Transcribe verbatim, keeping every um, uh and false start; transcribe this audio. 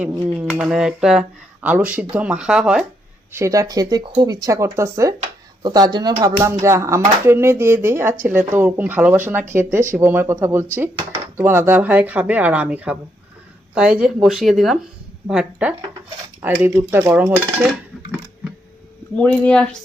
মানে একটা আলু সিদ্ধ মাখা হয়, সেটা খেতে খুব ইচ্ছা করতেছে। তো তার জন্য ভাবলাম যা আমার জন্যে দিয়ে দিই, আর ছেলে তো ওরকম ভালোবাসে না খেতে, শিবময় কথা বলছি, তোমার দাদা ভাই খাবে আর আমি খাবো। তাই যে বসিয়ে দিলাম ভাতটা, আর এই দুধটা গরম হচ্ছে। মুড়ি নিয়ে আসছে।